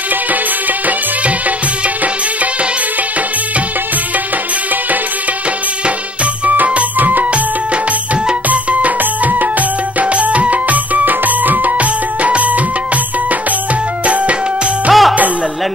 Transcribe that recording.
అల్లల్ల.